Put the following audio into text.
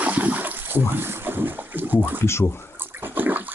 О, фух, пішов.